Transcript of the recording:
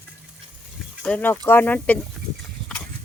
เดินออกก่อนมันเป็น